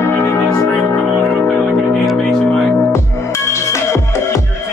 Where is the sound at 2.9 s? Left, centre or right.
Left.